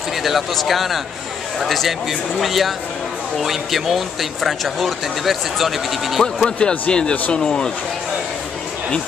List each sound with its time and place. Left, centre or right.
0.2 s speech: centre
6.2 s speech: centre